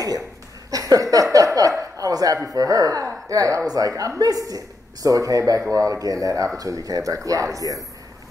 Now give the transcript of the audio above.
Damn. I was happy for her, but I was like, I missed it. So it came back around again. That opportunity came back around again.